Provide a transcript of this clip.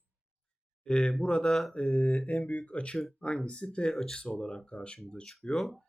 Burada en büyük açı hangisi? F açısı olarak karşımıza çıkıyor.